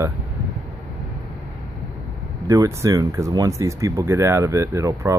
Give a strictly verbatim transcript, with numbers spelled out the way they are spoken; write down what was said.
Do it soon, because once these people get out of it, it'll probably